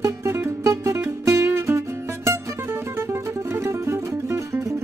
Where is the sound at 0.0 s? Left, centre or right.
Right.